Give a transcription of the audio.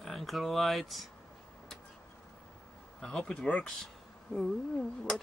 Anchor light. I hope it works. Ooh, what?